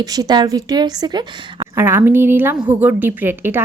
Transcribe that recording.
ইপসিতার Victoria secret. আর আমি নিয়ে নিলাম হুগোর ডিপ রেড। এটা